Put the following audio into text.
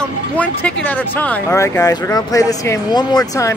One ticket at a time. All right, guys, we're going to play this game one more time.